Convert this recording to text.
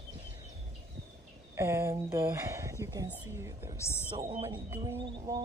And you can see there's so many green.